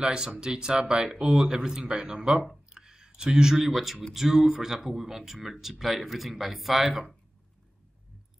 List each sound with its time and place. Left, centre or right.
0.0 s speech: centre
3.5 s speech: centre